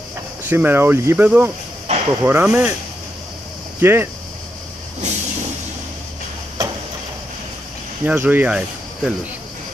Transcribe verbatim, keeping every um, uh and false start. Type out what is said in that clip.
Σήμερα όλοι γήπεδο, προχωράμε και μια ζωή ΑΕΚ. Τέλος.